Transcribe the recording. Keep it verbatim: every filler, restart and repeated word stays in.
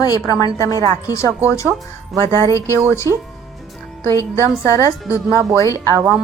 એ પ્રમાણે તમે રાખી શકો છો, વધારે કે ઓછી. તો એકદમ સરસ દૂધમાં બોઇલ આવવા.